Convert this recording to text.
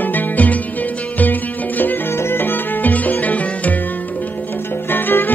(no speech)